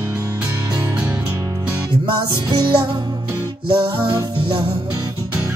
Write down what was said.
It must be love, love, love.